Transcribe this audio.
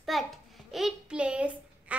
But it plays